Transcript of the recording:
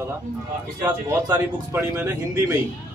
था। उसके बाद बहुत सारी बुक्स पढ़ी मैंने हिंदी में ही।